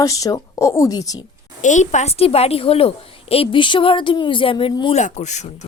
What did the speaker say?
নস্য ও উদীচী। এই পাঁচটি বাড়ি হলো এই বিশ্বভারতী মিউজিয়ামের মূল আকর্ষণ।